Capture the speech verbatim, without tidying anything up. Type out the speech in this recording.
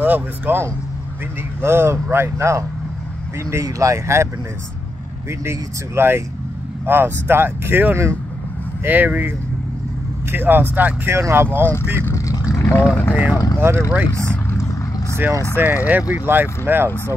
Love is gone. We need love right now. We need like happiness. We need to like uh, stop killing every, uh, stop killing our own people uh, and other race. See what I'm saying? Every life matters. So.